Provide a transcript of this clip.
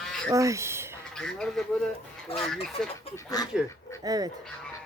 Ay. Bunları da böyle yüksek tuttum ki. Evet.